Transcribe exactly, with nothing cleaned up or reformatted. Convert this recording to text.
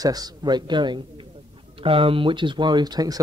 Success rate going, um, which is why we've taken so